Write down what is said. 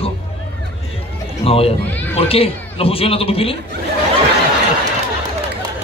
No, ya no. ¿Por qué? ¿No funciona tu pipilín?